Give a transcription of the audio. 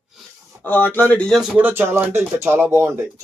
అట్లానే డిజైన్స్ కూడా చాలా అంటే ఇంకా చాలా బాగుంటాయి.